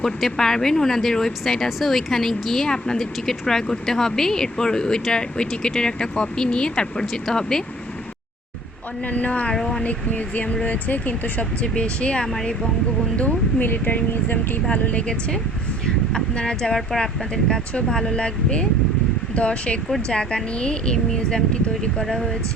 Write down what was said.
করতে পারবেন। ওনাদের ওয়েবসাইট আছে, ওইখানে গিয়ে আপনাদের টিকিট ক্রয় করতে হবে। এরপর ওই টিকিটের একটা কপি নিয়ে তারপর যেতে হবে। অন্যান্য আরও অনেক মিউজিয়াম রয়েছে, কিন্তু সবচেয়ে বেশি আমার এই বঙ্গবন্ধু মিলিটারি মিউজিয়ামটি ভালো লেগেছে। আপনারা যাওয়ার পর আপনাদের কাছেও ভালো লাগবে। 10 একর জায়গা নিয়ে এই মিউজিয়ামটি তৈরি করা হয়েছে।